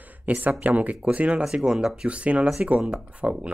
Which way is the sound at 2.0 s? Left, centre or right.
Right.